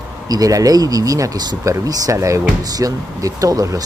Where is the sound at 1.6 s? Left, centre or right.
Right.